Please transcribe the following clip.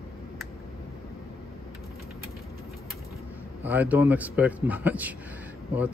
I don't expect much, but